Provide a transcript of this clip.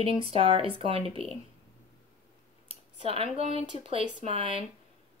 Shooting star is going to be. So I'm going to place mine.